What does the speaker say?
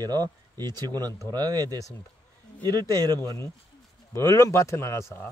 이 지구는 돌아가게 됐습니다. 이럴 때 여러분 얼른 밭에 나가서.